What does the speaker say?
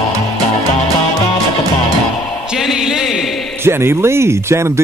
Jenny Lee. Jenny Lee. Jan and